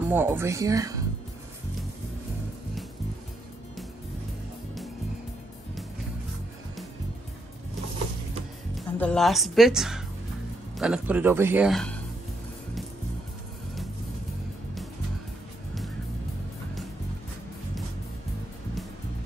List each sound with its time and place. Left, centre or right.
0.1 s speech: centre
8.7 s a woman's voice: centre